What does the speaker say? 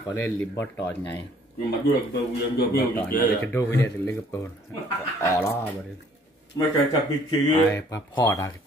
ကိးလၢလံာ်ဘီတီၤညါအံၤ, ဘီတီၤညါလၢကဒိဝံၤလၢကပၢၤ, အီၣ်လီၤဘၣ်, ပှၤဖီၣ်တၢ်က